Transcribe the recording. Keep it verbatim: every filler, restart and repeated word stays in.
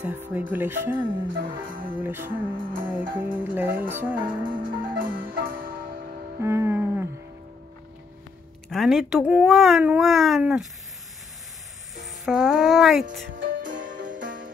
Self-regulation, regulation, regulation. Mm. I need to one, one flight.